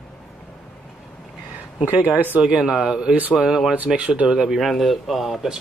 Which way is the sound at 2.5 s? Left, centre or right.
Centre.